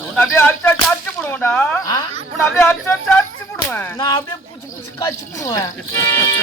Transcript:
உன்னை அப்படியே அடிச்சு அடிச்சு அடிச்சு போடுவேன்டா. உன்னை அப்படியே அடிச்சு அடிச்சு அடிச்சு போடுவேன். நான் அப்படியே பூச்சி பூச்சி காய்ச்சி போடுவேன்.